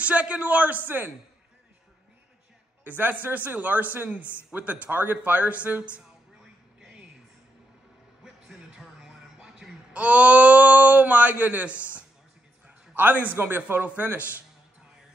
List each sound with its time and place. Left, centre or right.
0.0 s speech: right
0.8 s speech: right
2.8 s speech: right
8.2 s music: centre
10.0 s speech: right
12.9 s speech: right
13.8 s speech: right